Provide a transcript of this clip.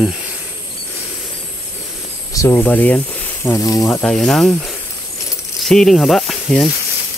So bali yan, nangunguha tayo ng siling haba. Yan.